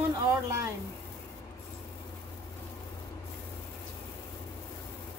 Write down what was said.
Or lime.